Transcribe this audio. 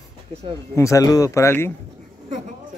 Un saludo para alguien.